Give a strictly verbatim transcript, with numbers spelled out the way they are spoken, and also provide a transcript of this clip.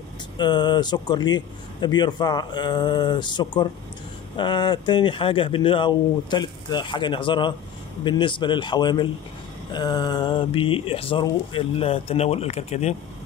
آه، سكر ليه؟ بيرفع آه، السكر. آه، تاني حاجة بالن- أو تالت حاجة نحذرها بالنسبة للحوامل، آه، بيحذروا التناول الكركديه.